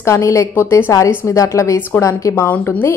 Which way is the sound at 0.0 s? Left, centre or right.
Left.